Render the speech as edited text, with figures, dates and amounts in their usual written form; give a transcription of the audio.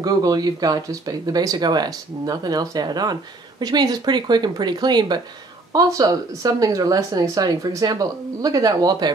Google, you've got just the basic OS, nothing else added on, which means it's pretty quick and pretty clean, but also some things are less than exciting. For example, look at that wallpaper.